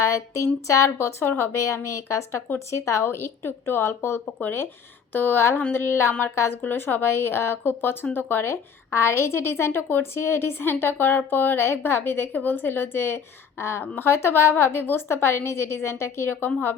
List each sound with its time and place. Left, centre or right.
0.7 s speech: left
1.2 s a woman's voice: left
1.9 s a woman's voice: left
4.4 s a woman's voice: left